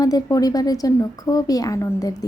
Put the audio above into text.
আমাদের পরিবারের জন্য খুবই আনন্দের দিন।